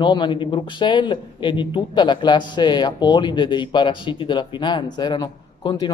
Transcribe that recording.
Di Bruxelles e di tutta la classe apolide dei parassiti della finanza. Erano continuamente